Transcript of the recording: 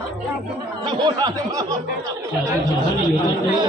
ၸဝ်ႈၽူႈထဝ်ႈႁဝ်းၼႆႉ ယူႇၵၼ်ယူႇ